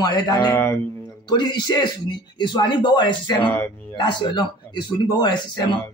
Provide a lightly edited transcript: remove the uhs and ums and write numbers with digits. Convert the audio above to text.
Rẹ dalẹ̀. Àmín. Torí iṣẹ́ èṣù ni, èṣù ànígbọ́wọ́ rẹ ṣiṣẹ́ mọ́. Àmín. Láṣẹ Ọlọ́run, èṣù onígbọ́wọ́ rẹ ṣiṣẹ́ mọ́.